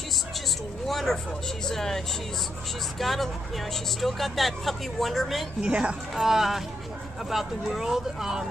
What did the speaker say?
She's just wonderful. She's got a, you know, she's still got that puppy wonderment. Yeah. About the world.